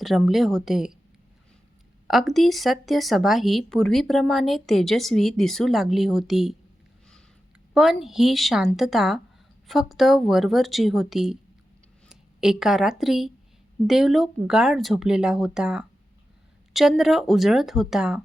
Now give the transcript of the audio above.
रमले होते. अगदी सत्यसभाही पूर्वीप्रमाणे तेजस्वी दिसू लागली होती. पण ही शांतता फक्त वरवरची होती. एका रात्री देवलोक गाढ झोपलेला होता. चंद्र उजळत होता.